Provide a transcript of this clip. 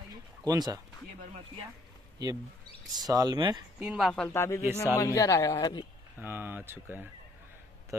कौन सा? ये बरमसिया। ये साल में 3 बार फलता है। अभी इसमें मंजर आया है अभी। हाँ, आ चुका है। तो।